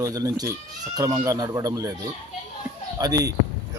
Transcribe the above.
రోజుల నుంచి సక్రమంగా నడవడం లేదు. అది.